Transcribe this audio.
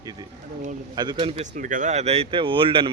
ఇది అది కనిపిస్తుంది కదా, అదైతే ఓల్డ్.